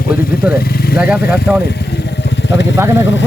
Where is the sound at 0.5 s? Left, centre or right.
Left.